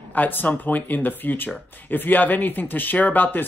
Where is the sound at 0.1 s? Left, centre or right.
Left.